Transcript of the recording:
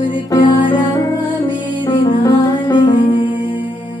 प्यारा मेरे नाल है।